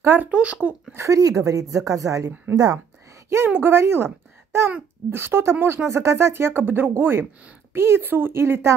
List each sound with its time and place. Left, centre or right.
0.0 s a child's voice: right
0.3 s a child's voice: right
0.9 s a woman's voice: right
2.5 s speech: right
3.4 s speech: right